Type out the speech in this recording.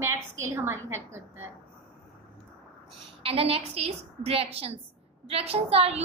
Map scale हमारी help करता है। And the next is directions. Directions are